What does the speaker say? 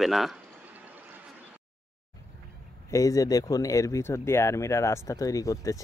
না। এই যে দেখুন, এর ভিতর দিয়ে আর্মিরা রাস্তা তৈরি করতেছে।